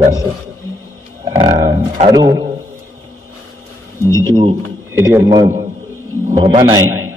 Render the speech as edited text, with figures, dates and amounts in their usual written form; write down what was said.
আছে। আৰু যিটো এতিয়া মই ভবা নাই।